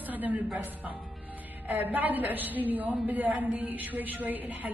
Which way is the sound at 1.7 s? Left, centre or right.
Right.